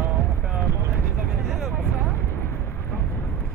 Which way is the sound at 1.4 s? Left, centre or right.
Centre.